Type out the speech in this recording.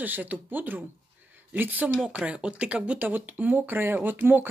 Эту пудру, лицо мокрое, вот ты как будто вот мокрая.